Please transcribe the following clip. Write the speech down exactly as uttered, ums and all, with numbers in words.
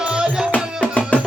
நாயகன்.